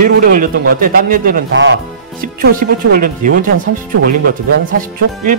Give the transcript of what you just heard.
제일 오래 걸렸던 것 같아. 딴 애들은 다 10초, 15초 걸렸는데 예원차 한 30초 걸린 것 같은데 한 40초?